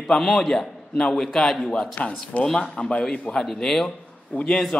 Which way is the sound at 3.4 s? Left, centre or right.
Centre.